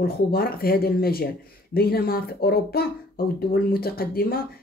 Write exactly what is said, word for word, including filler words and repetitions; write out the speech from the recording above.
والخبراء في هذا المجال، بينما في أوروبا أو الدول المتقدمة.